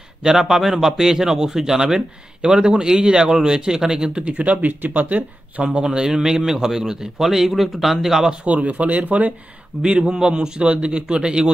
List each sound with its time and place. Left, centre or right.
0.3 s speech: centre
2.0 s speech: right
4.2 s speech: right
5.6 s speech: right; by 8.3 s centre
8.5 s speech: right
9.8 s speech: right